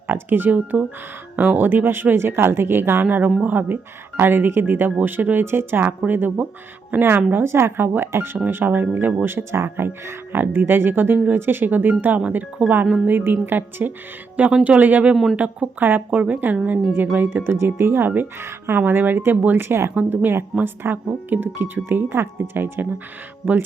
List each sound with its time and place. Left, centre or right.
0.1 s speech: right
3.0 s speech: right
7.3 s speech: right
9.2 s a woman's voice: right
15.1 s speech: centre
15.4 s a woman's voice: right